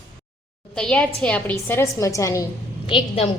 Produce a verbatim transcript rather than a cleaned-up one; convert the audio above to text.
તૈયાર છે આપણી સરસ મજાની એકદમ.